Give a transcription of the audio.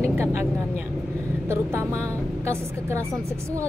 Meningkat angkanya, terutama kasus kekerasan seksual.